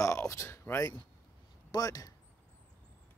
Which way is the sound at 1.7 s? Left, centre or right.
Left.